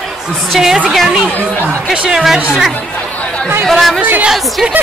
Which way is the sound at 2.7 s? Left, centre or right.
Left.